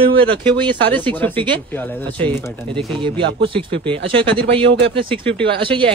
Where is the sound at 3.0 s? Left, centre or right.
Right.